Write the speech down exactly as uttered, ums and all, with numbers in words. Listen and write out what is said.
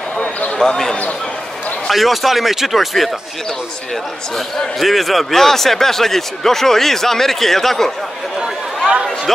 Familiju. A i ostalima iz čitavog svijeta? Čitavog svijeta, sve. Živi zdrav bio. Ase Bešlagić došao iz Amerike, je li tako?